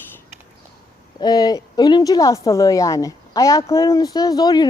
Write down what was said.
Ölümcül hastalığı yani. Ayaklarının üstüne zor yürü.